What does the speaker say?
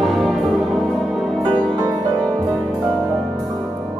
(no speech)